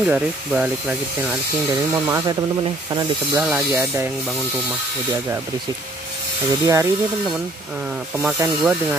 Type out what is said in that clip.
Arif, balik lagi di channel Arif King. Dan ini mohon maaf ya teman-teman ya, karena di sebelah lagi ada yang bangun rumah, jadi agak berisik. Nah, jadi hari ini teman-teman, pemakaian gua dengan